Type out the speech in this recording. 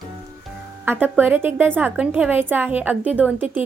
आता परत एकदा झाकण ठेवायचं आहे अगदी 2 ते 3.